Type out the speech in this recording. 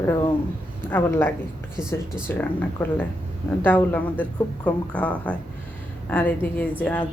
আবার লাগে একটু খিচুড়ি টিচুড়ি রান্না করলে। ডাউল আমাদের খুব কম খাওয়া হয়। আর এদিকে যে আজ।